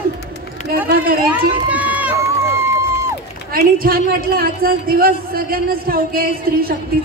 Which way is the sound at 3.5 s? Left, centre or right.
Right.